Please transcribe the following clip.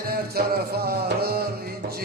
Her tarafı ağrır, inci.